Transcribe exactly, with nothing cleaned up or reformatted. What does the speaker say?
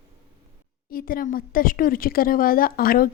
ಈ ಥರ ಮತ್ತಷ್ಟು ರುಚಿಕರವಾದ ಆರೋಗ್ಯ.